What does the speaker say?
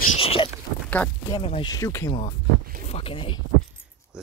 Shit! God damn it, my shoe came off. Fucking A.